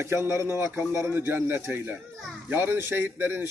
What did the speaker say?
Mekanlarını, makamlarını cennet eyle. Yarın şehitlerin